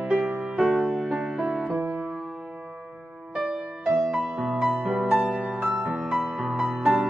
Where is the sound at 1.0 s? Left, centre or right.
Centre.